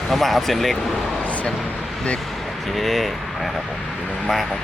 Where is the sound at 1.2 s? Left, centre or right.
Left.